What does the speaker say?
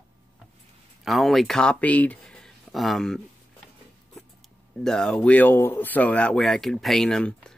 I only copied the wheel so that way I could paint them.